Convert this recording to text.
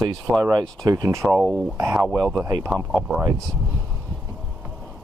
These flow rates to control how well the heat pump operates.